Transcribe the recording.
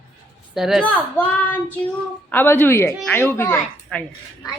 સરસ. જો, 1 2. આ બાજુ આય, અહીં ઊભી જાય, અહીંયા.